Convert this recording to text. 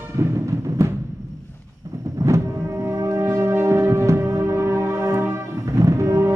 (no speech)